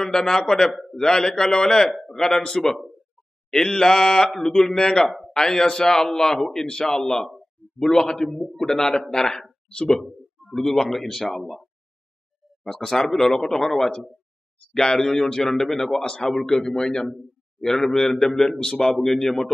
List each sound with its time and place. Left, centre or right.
0.0 s a man's voice: centre
1.9 s a sound: centre
2.1 s a man's voice: centre
12.6 s a man's voice: centre
16.0 s a man's voice: centre